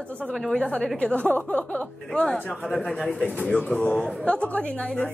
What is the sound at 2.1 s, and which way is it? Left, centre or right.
Speech, left.